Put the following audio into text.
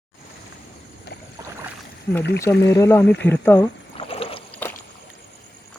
नदीच्या मेरेला आम्ही फिरताव.